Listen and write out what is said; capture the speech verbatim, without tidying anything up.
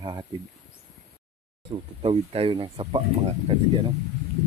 Hahatid. So tatawid tayo ng sapa mga katanski, ano.